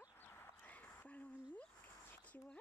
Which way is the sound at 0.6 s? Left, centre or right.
Left.